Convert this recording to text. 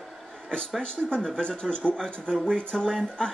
Especially when the visitors go out of their way to lend a